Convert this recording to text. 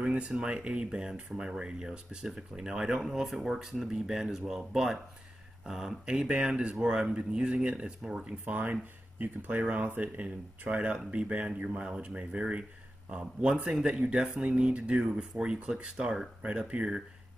Doing this in my A band for my radio specifically. Now I don't know if it works in the B band as well, but A band is where I've been using it. It's working fine. You can play around with it and try it out in B band. Your mileage may vary. One thing that you definitely need to do before you click start right up here